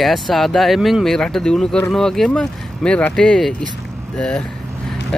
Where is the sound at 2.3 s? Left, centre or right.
Left.